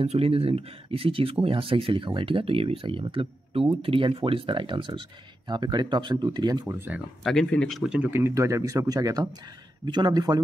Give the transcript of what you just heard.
Insulin, इसी चीज़ को यहाँ सही से लिखा हुआ है, ठीक है। तो ये भी सही है, मतलब 2, 3 and 4 is the right answers. यहाँ पे correct option 2, 3 and 4 हो जाएगा। अगेन फिर नेक्स्ट क्वेश्चन जो कि नीट 2020 में पूछा गया था, which one of the following।